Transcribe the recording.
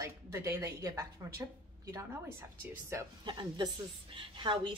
Like the day that you get back from a trip, you don't always have to. So this is how we